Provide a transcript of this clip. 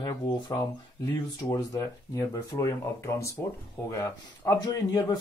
है वो from leaves towards the nearby phloem अब ट्रांसपोर्ट हो गया। अब जो ये नियर बाय।